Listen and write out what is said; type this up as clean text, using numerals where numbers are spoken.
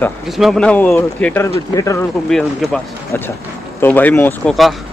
जिसमें अपना वो थिएटर रूम भी है उनके पास। अच्छा, तो भाई मॉस्को का।